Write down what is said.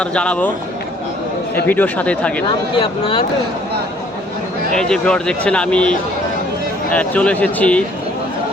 জানাবো, এই ভিডিওর সাথেই থাকেন। নাম কি আপনার? এই যে ভিউয়ার দেখছেন, আমি চলে এসেছি।